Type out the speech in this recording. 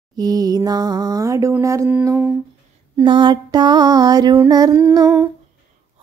ഈ നാടുണർന്നു, നാട്ടാരുണർന്നു.